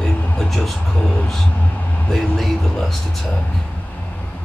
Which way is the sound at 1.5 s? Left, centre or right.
Left.